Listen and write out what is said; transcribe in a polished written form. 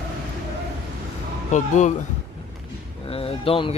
Xo'p, bu domga.